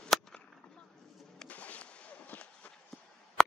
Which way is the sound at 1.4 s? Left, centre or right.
Left.